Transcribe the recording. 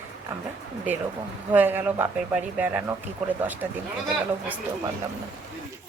আমরা বেরোবো। হয়ে গেল বাপের বাড়ি বেড়ানো, কি করে 10টা দিন কেটে গেল বুঝতেও পারলাম না।